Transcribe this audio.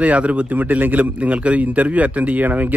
യാതൊരു ബുദ്ധിമുട്ടില്ലെങ്കിലും നിങ്ങൾക്കൊരു interview attend ചെയ്യണമെങ്കിൽ.